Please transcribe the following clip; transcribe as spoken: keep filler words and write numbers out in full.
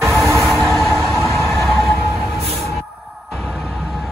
(no speech)